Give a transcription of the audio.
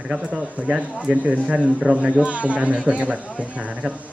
นะครับแล้วก็ขออนุญาตเรียนเชิญท่านรองนายกองค์การบริหารส่วนจังหวัดสงขลานะครับ